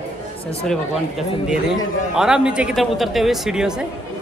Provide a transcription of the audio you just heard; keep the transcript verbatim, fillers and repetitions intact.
सूर्य भगवान के दर्शन दे रहे हैं। और अब नीचे की तरफ उतरते हुए सीढ़ियों से।